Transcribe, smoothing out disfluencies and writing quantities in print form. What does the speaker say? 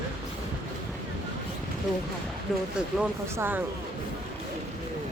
ดูค่ะ ดูตึกโน่นเขาสร้าง